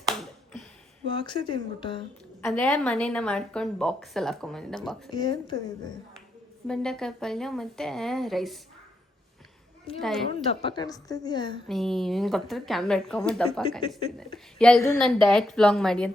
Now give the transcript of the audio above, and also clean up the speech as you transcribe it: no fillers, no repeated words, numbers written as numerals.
ಬಾಕ್ಸೇ ತಿನ್ಬಿಟ್ಟ? ಅಂದರೆ ಮನೇನ ಮಾಡ್ಕೊಂಡು ಬಾಕ್ಸಲ್ಲಿ ಹಾಕೊಂಬಂದಿದ್ದೆ, ಬಾಕ್ಸ್. ಏನು ತಂದಿದೆ? ಬೆಂಡೆಕಾಯಿ ಪಲ್ಯ ಮತ್ತು ರೈಸ್. ನೀವು ದಪ್ಪ ಕಾಣಿಸ್ತಿದ್ಯಾ? ನೀವು ಗೊತ್ತಿರ ಕ್ಯಾಮ್ರಾ ಇಟ್ಕೊಂಬಂದು ದಪ್ಪ ಕಾಣಿಸ್ತಿದ್ದೆ. ಎಲ್ಲರೂ ನಾನು ಡಯಟ್ ವ್ಲಾಗ್ ಮಾಡಿ ಅಂತ.